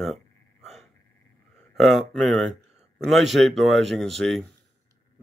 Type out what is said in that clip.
Yeah. Well, anyway, nice shape though, as you can see.